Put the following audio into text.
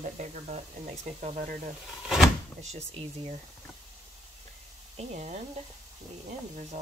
Bit bigger, but it makes me feel better to, it's just easier. And the end result.